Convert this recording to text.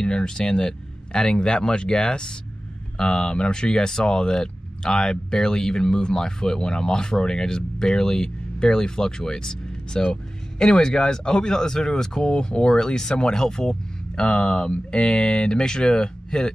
To understand that adding that much gas, and I'm sure you guys saw that I barely even move my foot when I'm off-roading. I just barely, barely fluctuates. So anyways, guys, I hope you thought this video was cool, or at least somewhat helpful. And make sure to hit